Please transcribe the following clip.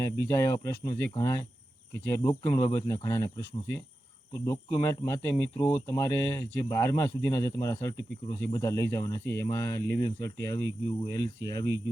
બીજા એવા પ્રશ્નો છે ઘણા કે જે ડોક્યુમેન્ટ બાબતના ઘણાના પ્રશ્નો છે. તો ડોક્યુમેન્ટ માટે મિત્રો, તમારે જે 12મા સુધીના જે તમારા સર્ટિફિકેટો છે એ બધા લઈ જવાના છે. એમાં લિવિંગ સર્ટી આવી ગયું, એલસી આવી ગયું.